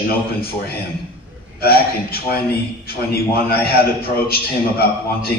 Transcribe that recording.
Open for him. Back in 2021 I had approached him about wanting